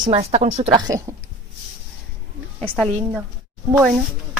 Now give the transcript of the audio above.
Está con su traje. Está lindo. Bueno.